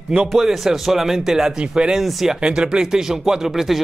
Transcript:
No puede ser solamente la diferencia entre PlayStation 4 y PlayStation